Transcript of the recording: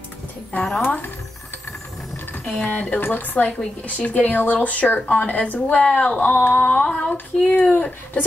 Take that off. And it looks like she's getting a little shirt on as well. Aw, how cute. Does